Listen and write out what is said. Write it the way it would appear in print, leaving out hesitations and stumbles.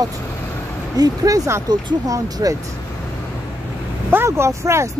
Increase am to 200. Bag of rice.